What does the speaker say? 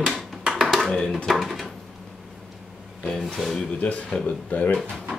And we will just have a direct.